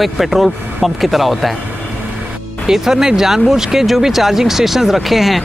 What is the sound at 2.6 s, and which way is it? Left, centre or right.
Speech, centre.